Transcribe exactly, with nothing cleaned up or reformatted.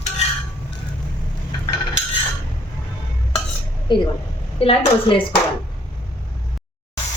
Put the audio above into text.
ఇదిగోండి, ఇలా దోశలు వేసుకోవాలి.